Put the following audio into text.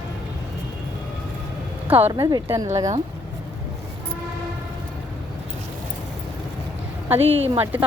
Cover మీద పెట్టాను ఇలాగా. అది మట్టి.